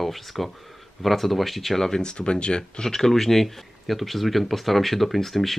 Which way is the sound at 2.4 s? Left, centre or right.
Left.